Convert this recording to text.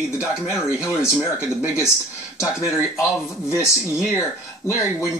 The documentary, Hillary's America, the biggest documentary of this year. Larry, when